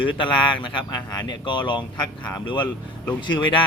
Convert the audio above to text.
รือตารางนะครับ อาหารเนี่ยก็ลองทักถามหรือว่าลงชื่อไว้ได้